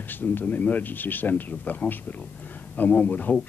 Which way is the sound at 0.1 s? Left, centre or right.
Left.